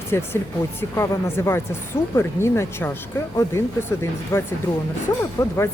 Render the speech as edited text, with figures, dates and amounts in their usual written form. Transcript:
Акція в Сільпо цікава, називається «Супер дні на чашки» 1+1 з 22.07 по